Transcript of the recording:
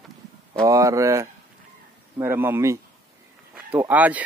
और मेरा मम्मी। तो आज।